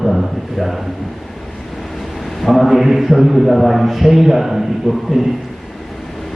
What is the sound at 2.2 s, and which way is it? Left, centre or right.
A man's voice, centre.